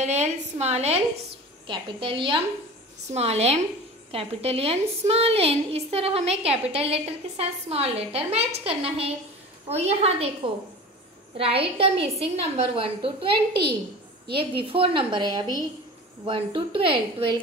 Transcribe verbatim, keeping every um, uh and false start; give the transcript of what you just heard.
L small l, capital M small m, capital N small n। इस तरह हमें capital letter के साथ small letter match करना है। और यहाँ देखो, write the missing number one to twenty। ये बिफोर नंबर है, अभी one two twelve, twelve.